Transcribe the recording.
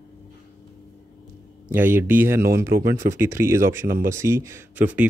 या ये डी है, no improvement. 53 is option number C. 54।